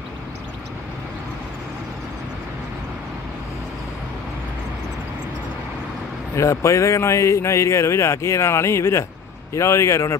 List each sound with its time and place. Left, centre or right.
6.3 s a man's voice: left